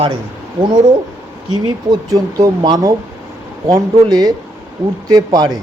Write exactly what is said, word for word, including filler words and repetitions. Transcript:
পনেরো কিমি পর্যন্ত মানব কন্ট্রোলে উড়তে পারে।